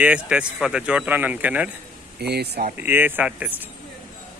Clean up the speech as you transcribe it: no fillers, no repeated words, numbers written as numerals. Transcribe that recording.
AS test for the Jotron and Kennard. ASAT. ASAT test.